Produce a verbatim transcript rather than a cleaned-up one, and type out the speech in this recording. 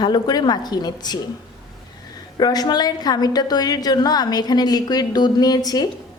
ভালো করে মাখিয়ে নিচ্ছি। রসমালাইয়ের খামিরটা তৈরির জন্য আমি এখানে লিকুইড দুধ নিয়েছি।